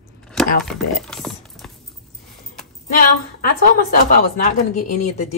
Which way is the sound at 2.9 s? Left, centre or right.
Left.